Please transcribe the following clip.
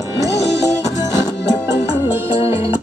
Berpangku tangan.